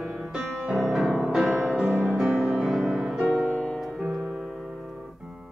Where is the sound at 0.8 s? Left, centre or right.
Centre.